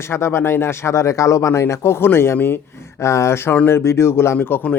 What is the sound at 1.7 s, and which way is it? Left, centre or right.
Speech, left.